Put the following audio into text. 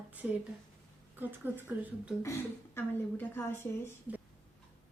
এটা কচকচ করে শব্দ হচ্ছে। আমার লেবুটা খাওয়া শেষ।